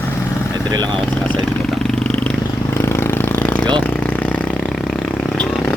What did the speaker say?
Ay, dire lang ako sa side mo ta. Let's go.